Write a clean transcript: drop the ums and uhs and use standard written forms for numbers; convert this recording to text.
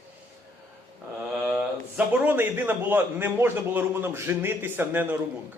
Заборона єдина була, не можна було румунам женитися не на румунках.